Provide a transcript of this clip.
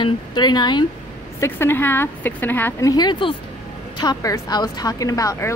39, 6.5, 6.5. And here's those toppers I was talking about earlier.